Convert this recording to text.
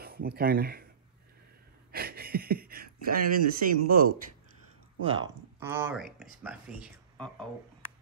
We're kind of in the same boat. Well, all right, Miss Muffy. Uh-oh.